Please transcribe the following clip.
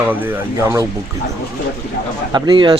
আজকে আমরা উপকৃত। আপনি।